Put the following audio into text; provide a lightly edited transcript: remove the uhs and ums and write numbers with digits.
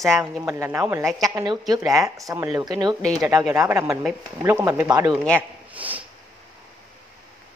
Sao nhưng mình là nấu mình lấy chắc cái nước trước đã, xong mình lược cái nước đi rồi đâu vào đó bắt đầu mình mới lúc đó mình mới bỏ đường nha.